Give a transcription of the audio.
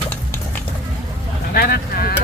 สั่งได้นะคะ